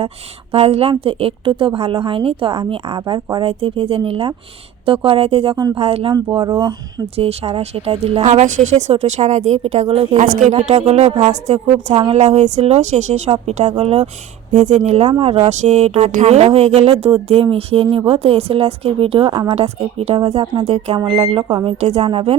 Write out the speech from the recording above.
ভাজলাম, তো একটু তো ভালো হয়নি, তো আমি আবার কড়াইতে ভেজে নিলাম। তো কড়াইতে যখন ভাজলাম বড় যে সারা সেটা দিলাম, আবার শেষে ছোট সারা দিয়ে পিঠাগুলো ভেজে আজকে পিঠাগুলো ভাজতে খুব ঝামেলা হয়েছিল, শেষে সব পিঠাগুলো ভেজে নিলাম আর রসে ঠান্ডা হয়ে গেলে দুধ দিয়ে মিশিয়ে নিব। তো এ ছিল আজকের ভিডিও। আমার আজকের পিঠা ভাজা আপনাদের কেমন লাগলো কমেন্টে জানাবেন।